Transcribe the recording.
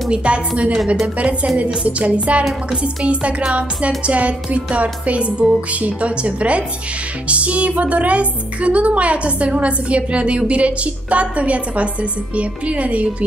Nu uitați, noi ne revedem pe rețelele de socializare, mă găsiți pe Instagram, Snapchat, Twitter, Facebook și tot ce vreți. Și vă doresc nu numai această lună să fie plină de iubire, ci toată viața voastră să fie plină de iubire.